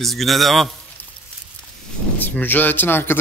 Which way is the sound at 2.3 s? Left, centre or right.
Left.